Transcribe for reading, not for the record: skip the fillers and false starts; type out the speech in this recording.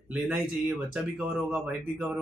लेना ही चाहिए। बच्चा भी कवर होगा, वाइफ भी कवर।